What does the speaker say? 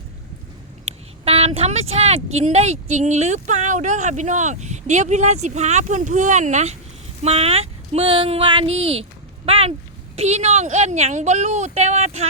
ตามธรรมชาติกินได้จริงหรือเปล่าเด้อค่ะพี่น้อง เดี๋ยวพี่รัฐสิพาเพื่อนๆนะ มาเมืองว่านี่ บ้านพี่น้องเอิ้นหยังบ่รู้แต่ว่าท